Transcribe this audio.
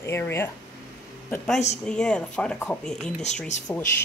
area. But basically, yeah, the photocopier industry is full of shit.